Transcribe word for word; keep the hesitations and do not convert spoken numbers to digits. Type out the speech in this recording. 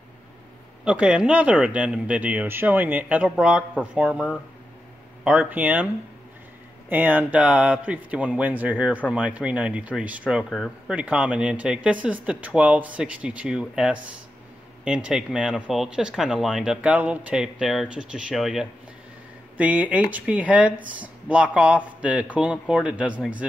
Okay, another addendum video showing the Edelbrock Performer R P M and uh, three fifty-one Windsor here for my three ninety-three stroker. Pretty common intake. This is the twelve sixty-two S intake manifold, just kind of lined up. Got a little tape there just to show you. The H P heads block off the coolant port. It doesn't exist.